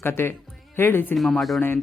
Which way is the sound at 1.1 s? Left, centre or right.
Centre.